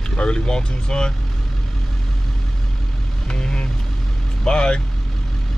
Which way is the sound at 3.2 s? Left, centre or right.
Left.